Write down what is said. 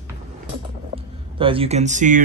So as you can see,